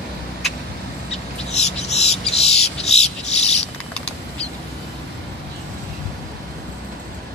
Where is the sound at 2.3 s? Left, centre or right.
Left.